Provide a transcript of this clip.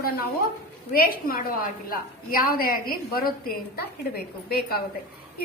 ನಾವು ವೇಸ್ಟ್ ಮಾಡೋ ಹಾಗಿಲ್ಲ, ಯಾವುದೇ ಆಗಲಿ ಬರುತ್ತೆ ಅಂತ ಇಡಬೇಕು, ಬೇಕಾಗುತ್ತೆ.